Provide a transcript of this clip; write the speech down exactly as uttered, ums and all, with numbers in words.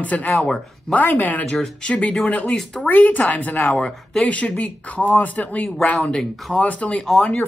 An hour. My managers should be doing at least three times an hour. They should be constantly rounding, constantly on your